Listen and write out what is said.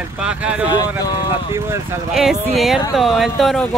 El pájaro representativo del Salvador. Es cierto, el toro.